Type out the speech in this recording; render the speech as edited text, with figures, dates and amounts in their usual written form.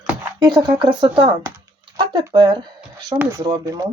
І така красота. А тепер що ми зробимо?